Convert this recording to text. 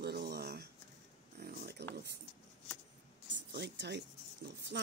Little, I don't know, like a little flake type, little flower.